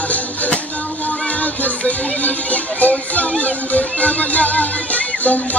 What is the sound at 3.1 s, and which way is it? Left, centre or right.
Speech, left.